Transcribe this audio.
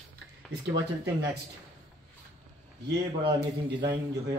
इसके बाद चलते हैं नेक्स्ट। ये बड़ा अमेजिंग डिज़ाइन जो है।